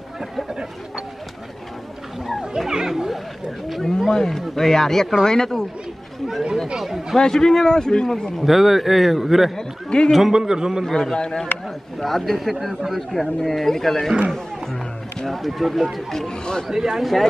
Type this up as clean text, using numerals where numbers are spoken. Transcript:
यार एकड़ होय ना तू. शूटिंग है ना, शूटिंग मत करो. धर धर, ए धुरे, झूम बंद कर, झूम बंद कर. तो आप देख सकते हैं दोस्तों, इसके हमने निकाला है. यहाँ पे चोट लग सकती है.